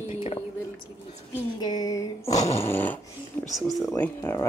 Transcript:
Pick it up. Little kitty's fingers. You're so silly. All right.